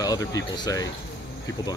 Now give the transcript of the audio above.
Other people say people don't.